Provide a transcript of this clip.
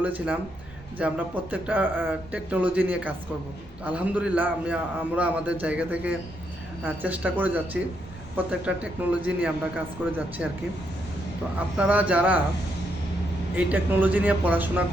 বলেছিলাম যে আমরা প্রত্যেকটা টেকনোলজি নিয়ে কাজ করব। তো আলহামদুলিল্লাহ আমরা আমাদের জায়গা থেকে চেষ্টা করে যাচ্ছি, প্রত্যেকটা টেকনোলজি নিয়ে আমরা কাজ করে যাচ্ছি আর কি। তো আপনারা যারা এই টেকনোলজি নিয়ে পড়াশোনা।